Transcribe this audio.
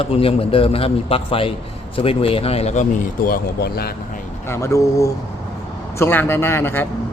คุณยังเหมือนเดิมนะครับ มีปลั๊กไฟ seven way ให้ แล้วก็มีตัวหัวบอลลากมาให้มาดู ช่วงล่างด้านหน้านะครับ